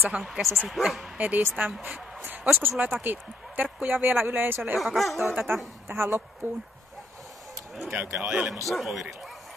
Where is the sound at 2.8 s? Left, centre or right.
Right.